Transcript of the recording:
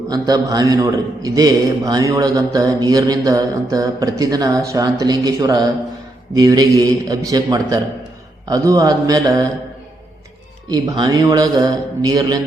ಅಂತ ಬಾವಿ ನೋಡ್ರಿ. ಇದೇ ಬಾವಿ ಒಳಗಂತ ನೀರಿನಿಂದ ಅಂತ ಪ್ರತಿದಿನ ಶಾಂತಲಿಂಗೇಶ್ವರ ದೇವರಿಗೆ ಅಭಿಷೇಕ ಮಾಡ್ತಾರೆ. ಅದು ಆದ್ಮೇಲೆ ಈ ಬಾವಿ ಒಳಗೆ ನೀರ್ಲಿಂದ.